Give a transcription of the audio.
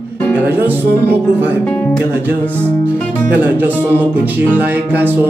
Girl, I just want more vibe. Girl, I just want more chill like I saw.